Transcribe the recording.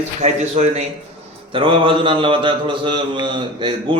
खायची सोय नाही, तर रवा भाजून आणला होता, थोडंसं काही गूळ.